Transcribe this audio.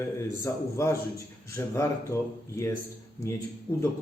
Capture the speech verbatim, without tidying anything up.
Zauważyć, że warto jest mieć udokumentowane.